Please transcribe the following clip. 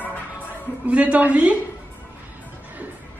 Vous êtes en vie?